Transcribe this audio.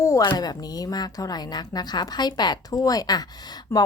อะไรแบบนี้มากเท่าไหร่นักนะคะไพ่8ถ้วยอ่ะบอก